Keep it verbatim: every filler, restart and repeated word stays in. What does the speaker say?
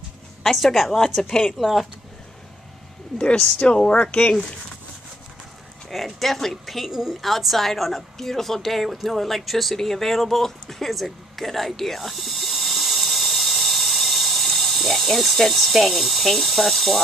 I still got lots of paint left. They're still working. And definitely painting outside on a beautiful day with no electricity available is a good idea. Yeah, instant stain, paint plus water.